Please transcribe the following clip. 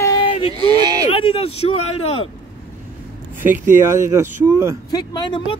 Die guten Adidas-Schuhe, Alter! Fick die Adidas Schuhe. Fick meine Mutter!